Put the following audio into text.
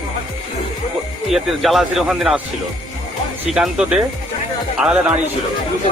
ইয়েতে জালাসির ওখান থেকে আসছিল। শ্রীকান্ত দে আড়ালে দাঁড়িয়ে ছিল।